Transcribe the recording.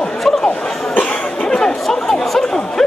Sonico. Here we go, Sonico, Sonico.